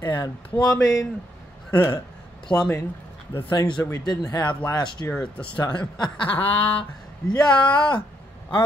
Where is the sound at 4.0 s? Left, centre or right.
Left.